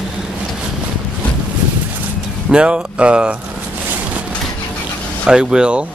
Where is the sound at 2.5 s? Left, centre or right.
Right.